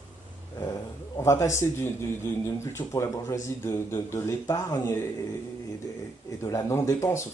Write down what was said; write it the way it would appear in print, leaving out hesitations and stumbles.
On va passer d'une culture pour la bourgeoisie de l'épargne et de la non-dépense.